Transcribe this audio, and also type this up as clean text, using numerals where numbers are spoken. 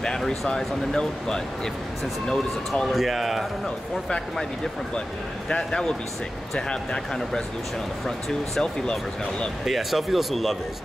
Battery size on the Note, but since the Note is a taller, I don't know, the form factor might be different, but that would be sick to have that kind of resolution on the front too. Selfie lovers gonna love it. Yeah, selfie lovers will love this.